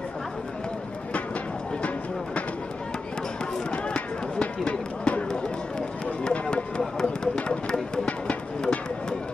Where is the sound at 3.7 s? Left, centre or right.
Left.